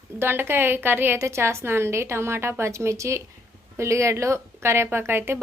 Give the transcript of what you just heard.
దొండకాయ కర్రీ అయితే చేస్తున్నానండి. టమాటా, పచ్చిమిర్చి, ఉల్లిగడ్డలు, కరివేపాకు అయితే.